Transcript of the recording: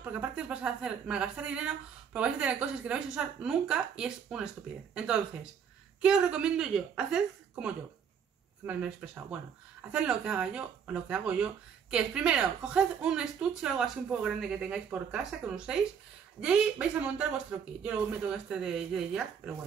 Porque aparte os vas a hacer malgastar dinero, porque vais a tener cosas que no vais a usar nunca y es una estupidez. Entonces, ¿qué os recomiendo yo? Haced como yo. Qué mal me he expresado. Bueno, haced lo que haga yo, o lo que hago yo, que es primero, coged un estuche o algo así un poco grande que tengáis por casa, que no uséis, y ahí vais a montar vuestro kit. Yo lo meto en este de Jack, pero bueno.